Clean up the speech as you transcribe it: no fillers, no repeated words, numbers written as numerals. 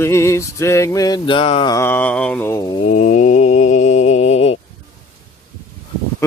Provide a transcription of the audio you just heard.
Please take me down. Oh.